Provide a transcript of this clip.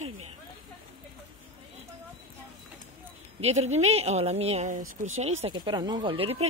Dietro di me ho la mia escursionista che però non voglio riprendere.